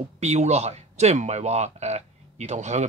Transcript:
標咯，係即係唔係話兒童向嘅。